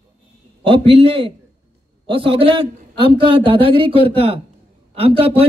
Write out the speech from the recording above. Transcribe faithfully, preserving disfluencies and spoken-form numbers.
हो पिल्ले हो सगळ्यांक आमकां दादागिरी करता आमकां.